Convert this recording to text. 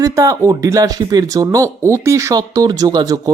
বিক্রেতা ও ডিলারশিপের জন্য অতি সত্বর যোগাযোগ।